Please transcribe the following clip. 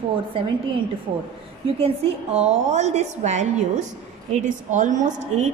4, 70 into 4. You can see all these values. It is almost 8.